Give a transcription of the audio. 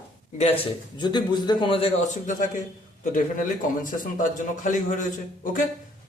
গেছে। যদি বুঝতে কোনো জায়গায় অসুবিধা থাকে, তো definitely comment section তার জন্য খালি হয়ে রয়েছে, ওকে।